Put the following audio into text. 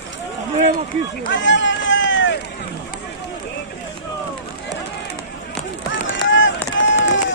Nema kiše.